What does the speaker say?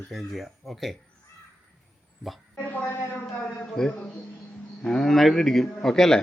ചെയ്യാം. ഓക്കെ, ബാ. ഞാൻ നന്നായിട്ട് ഇടിക്കും. ഓക്കെ അല്ലേ?